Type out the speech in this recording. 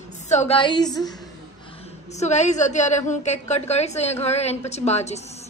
So guys, અત્યારે હું cake cut કરીશ અહીંયા ઘરે એન્ડ પછી બહાર જઈશ.